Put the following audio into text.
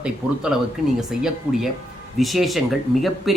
பொறுத்தளவுக்கு நீங்கள் செய்யக்கூடிய விசேஷங்கள் மிகப்பெரிய.